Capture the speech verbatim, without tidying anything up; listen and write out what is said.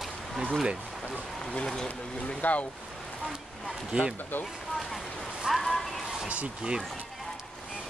Legoland. Legoland, Legoland kau. Game. Tak, tak tahu. I see game.